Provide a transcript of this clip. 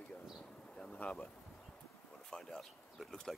We go down the harbour. You want to find out what it looks like.